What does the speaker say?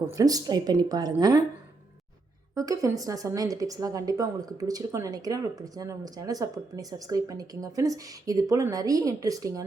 Friends, try பண்ணி பாருங்கள். Okay friends, நான் சொன்ன இந்த டிப்ஸ்லாம் கண்டிப்பாக உங்களுக்கு பிடிச்சிருக்கும்னு நினைக்கிறேன். உங்களுக்கு பிடிச்சா நம்ம சேனலை சப்போர்ட் பண்ணி சப்ஸ்கிரைப் பண்ணிக்கோங்க ஃப்ரெண்ட்ஸ். இது போல் நிறைய இன்ட்ரெஸ்டிங்கான.